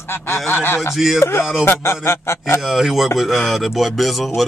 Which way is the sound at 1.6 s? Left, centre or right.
Left.